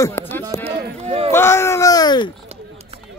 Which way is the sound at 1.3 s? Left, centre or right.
Centre.